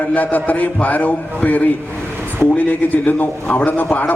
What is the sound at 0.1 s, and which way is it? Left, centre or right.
A man's voice, left.